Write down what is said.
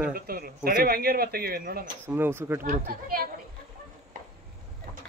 ಸುಮ್ಮನೆ ಉಸಿರು ಕಟ್ಬಿಡುತ್ತೆ.